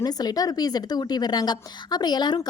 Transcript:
சொல்லிட்டு ஒரு பீஸ் எடுத்து ஊட்டி விடுறாங்க. அப்புறம் எல்லாரும்.